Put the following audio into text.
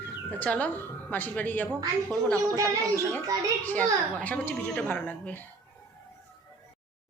তো চলো মাসির বাড়ি যাবো, করবো না করবো সব তোমাদের সঙ্গে শেয়ার করবো। আশা করছি ভিডিওটা ভালো লাগবে।